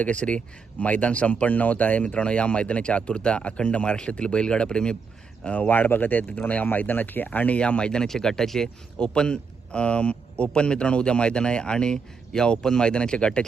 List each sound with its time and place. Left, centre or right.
0.0 s speech: left
2.0 s speech: left
5.6 s speech: left
7.3 s speech: left
7.6 s speech: left
8.0 s speech: centre
9.0 s speech: left